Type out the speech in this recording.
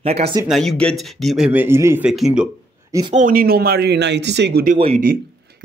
Like as if now you get the Ile-Ife kingdom. If Ooni no marry you now, you think say you go dey where you dey?